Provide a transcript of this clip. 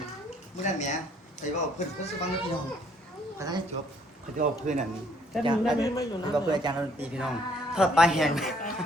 เมื่อนั้นแหมไปเว่าเพื่อนคนสุฟังนะพี่น้องพอท่านได้จบเขาจะเอาเพื่อนอัน แป๊บนึงได้ไหม ไปเว่าเพื่อนอาจารย์ดนตรีพี่น้องทอดปลาแห้ง